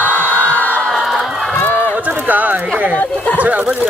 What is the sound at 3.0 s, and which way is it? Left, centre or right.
Speech, left.